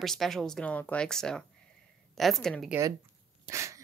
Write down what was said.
Special is gonna look like, so that's gonna be good.